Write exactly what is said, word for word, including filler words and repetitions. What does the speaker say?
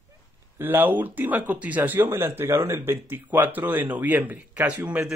La última cotización me la entregaron el veinticuatro de noviembre, casi un mes.